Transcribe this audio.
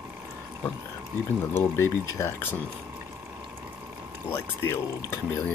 Even the little baby Jackson likes the old chameleon.